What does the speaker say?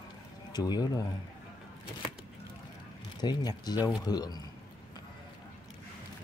Chủ yếu là thấy nhạc giao hưởng.